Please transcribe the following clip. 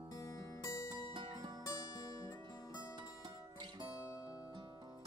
(no speech)